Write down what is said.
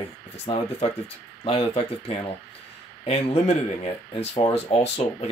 If it's not a defective panel, and limiting it as far as also, like